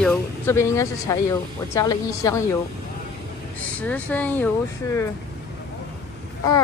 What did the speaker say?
油，这边应该是柴油，我加了一箱油，10升油是。